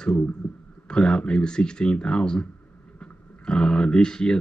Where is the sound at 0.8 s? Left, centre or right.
Centre.